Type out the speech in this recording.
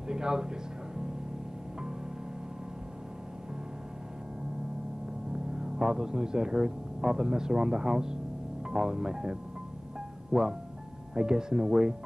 Think Alec is coming. All those noises I heard, all the mess around the house, all in my head. Well, I guess in a way,